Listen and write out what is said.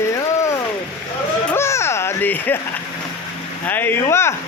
Yo. Wah, Aywa.